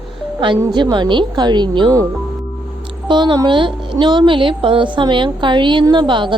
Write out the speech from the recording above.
5 മണി കഴിഞ്ഞു. ഇപ്പോൾ നമ്മൾ നോർമലി സമയം കഴിയുന്ന ഭാഗം.